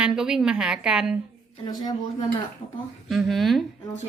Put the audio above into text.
านก็วิ่งมาหากัน En als jij boos bent met papa, อือหือ en als